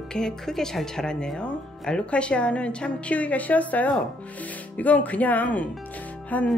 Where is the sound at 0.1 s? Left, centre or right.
Centre.